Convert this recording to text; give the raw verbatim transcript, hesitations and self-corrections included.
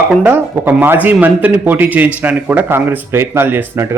కాకుండా ఒక మాజీ మంత్రిని పోటీ చేయించడానికి కూడా కాంగ్రెస్ ప్రయత్నాలు చేస్తున్నట్టుగా.